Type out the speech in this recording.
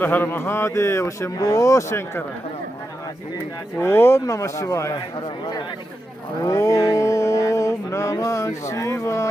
హర మహాదేవ శంభో శంకర. ఓం నమ శివాయ. ఓం నమ శివాయ.